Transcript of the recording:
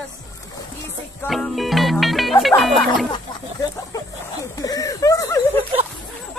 Easy come.